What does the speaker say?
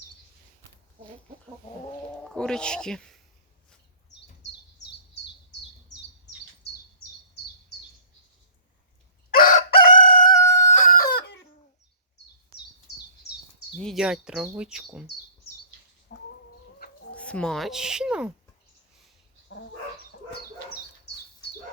Курочки. Їдять травичку. Смачно.